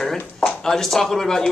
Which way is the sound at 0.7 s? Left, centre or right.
Centre.